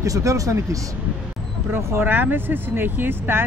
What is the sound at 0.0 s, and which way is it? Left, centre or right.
Speech, right.